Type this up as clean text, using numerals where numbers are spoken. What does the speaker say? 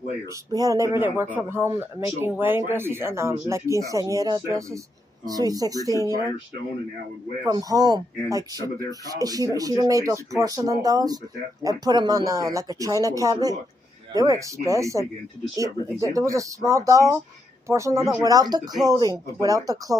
We had a neighbor that worked from home making wedding dresses and like quinceañera dresses, sweet 16, you know, from home. Like she even made those porcelain dolls and put them on like a china cabinet. They were expensive. There was a small doll, porcelain doll, without the clothing.